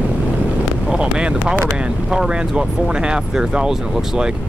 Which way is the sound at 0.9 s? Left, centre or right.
Centre.